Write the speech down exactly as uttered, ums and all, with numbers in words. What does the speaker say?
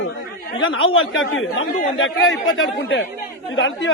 ಈಗ ನಾವು ಅಳತೆ ಹಾಕ್ತೀವಿ. ನಮ್ದು ಒಂದ್ ಎಕರೆ ಇಪ್ಪತ್ತೆರಡು ಕುಂಟೆ. ಇದು ಅಳತಿ.